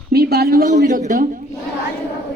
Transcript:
मी बालविवाह विरुद्ध.